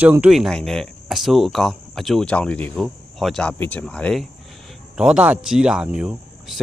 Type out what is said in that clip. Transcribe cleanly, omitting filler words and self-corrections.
ကြုံတွေ့နိုင်တဲ့အဆိုးအကောင်းအကျိုးအကြောင်းလေးတွေကိုဟောကြားပေးခြင်းပါတယ်။ဒေါသကြီးတာမျိုး။